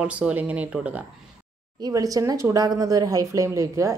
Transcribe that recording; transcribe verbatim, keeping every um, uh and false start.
Balls പോലെ ഇങ്ങനെ ഇട്ട് കൊടുക്കാം. ഈ വെളിച്ചെണ്ണ ചൂടാകുന്നത് ഒരു ഹൈ ഫ്ലെയിമിൽ വയ്ക്കുക.